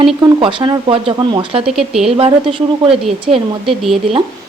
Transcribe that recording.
খানিকক্ষণ কষানোর পর যখন মশলা থেকে তেল বার হতে শুরু করে দিয়েছে, এর মধ্যে দিয়ে দিলাম।